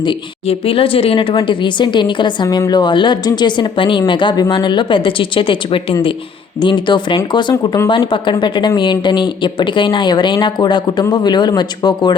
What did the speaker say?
ఏపీలో జరిగినటువంటి రీసెంట్ ఎన్నికల సమయంలో అల్లు అర్జున్ చేసిన పని మెగా అభిమానుల్లో పెద్ద చిచ్చే తెచ్చిపెట్టింది. దీనితో ఫ్రెండ్ కోసం కుటుంబాన్ని పక్కన పెట్టడం ఏంటని, ఎప్పటికైనా ఎవరైనా కూడా కుటుంబం విలువలు మర్చిపోకూడదు.